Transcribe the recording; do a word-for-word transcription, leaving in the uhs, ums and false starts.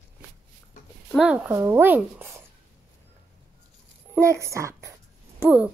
Marco wins. Next up, Book.